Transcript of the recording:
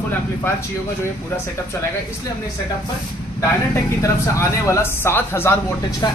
amplifier चाहिए होगा जो ये पूरा सेटअप चलाएगा, इसलिए हमने सेटअप पर डायनाटेक की तरफ से आने वाला 7000 वोल्टेज का